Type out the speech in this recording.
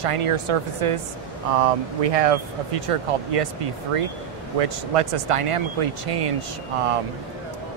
Shinier surfaces. We have a feature called ESP3, which lets us dynamically change